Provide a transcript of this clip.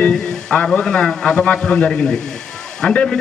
ఆ రోజున హతమార్చడం జరిగింది. అంటే.